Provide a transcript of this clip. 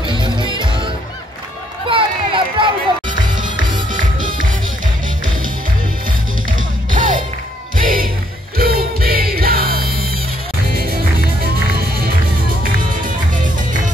¡Fuerte el aplauso! ¡Hey! ¡Mi!